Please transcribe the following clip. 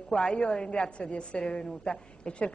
Qua. Io ringrazio di essere venuta e cerco.